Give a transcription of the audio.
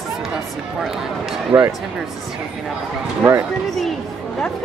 With us in Portland. Right. Timbers is taking up a bunch. Right. That's